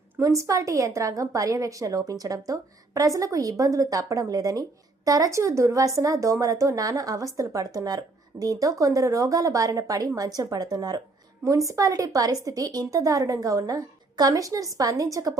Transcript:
Municipality యంత్రాంగం పర్యవేక్షణ లోపించడంతో ప్రజలకు ఇబ్బందులు తప్పడం లేదని, తరచూ దుర్వాసన, దోమలతో నానా అవస్థలు పడుతున్నారు. దీంతో కొందరు రోగాల బారిన పడి మంచం పడుతున్నారు. మున్సిపాలిటీ పరిస్థితి ఇంత దారుణంగా ఉన్నా కమిషనర్ స్పందించకపో.